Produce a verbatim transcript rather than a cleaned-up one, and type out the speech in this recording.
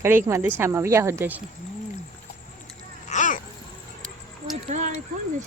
ઘડીકમાં દશામાં વ્યાહ જશે.